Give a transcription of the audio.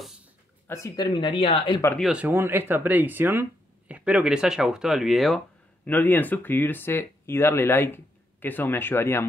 Así terminaría el partido según esta predicción. Espero que les haya gustado el video. No olviden suscribirse y darle like, que eso me ayudaría mucho.